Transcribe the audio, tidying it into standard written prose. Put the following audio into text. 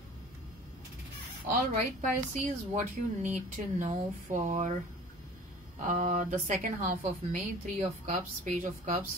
All right, Pisces, what you need to know for the second half of May. Three of Cups, Page of Cups,